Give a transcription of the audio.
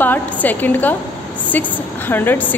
Part second का 600।